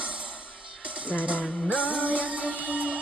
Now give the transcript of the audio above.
Paranoia.